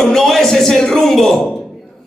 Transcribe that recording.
No ese es el rumbo.